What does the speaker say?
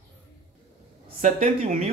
R$ 71.000.